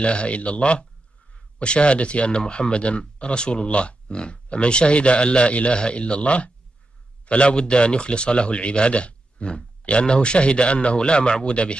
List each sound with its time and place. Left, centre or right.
0.0 s speech: left